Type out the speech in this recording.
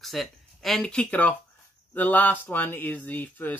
Set. And to kick it off, the last one is the first.